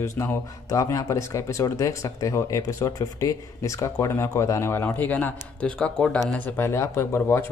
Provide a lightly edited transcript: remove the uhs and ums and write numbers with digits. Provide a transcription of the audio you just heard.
ना हो तो आप यहाँ पर इसका एपिसोड देख सकते हो, एपिसोड 50, जिसका कोड मैं आपको बताने वाला हूँ, ठीक है ना। तो इसका कोड डालने से पहले आपको एक बार वॉच।